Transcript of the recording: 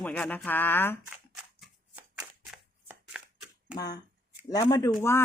เหมือนกันนะคะ มาแล้วมาดูว่า